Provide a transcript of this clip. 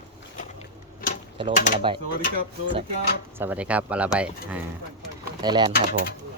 ฮัลโหลมาลาไบ สวัสดีครับ สวัสดีครับ สวัสดีครับมาลาไบไทยแลนด์ครับผม